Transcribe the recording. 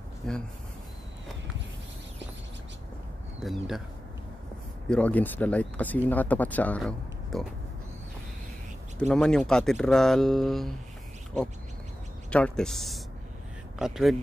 Yan. Ganda. Pero against the light kasi nakatapat sa araw. Ito. Ito naman yung Cathedral of Chartres.